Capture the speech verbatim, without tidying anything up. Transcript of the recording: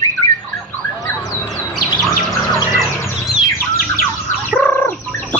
(no speech)